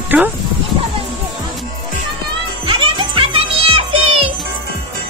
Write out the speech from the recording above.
আরে আমি ছাতা নিয়ে আসি।